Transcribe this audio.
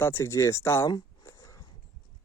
Stację, gdzie jest tam.